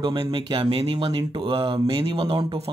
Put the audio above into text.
Domain में क्या है, many one onto.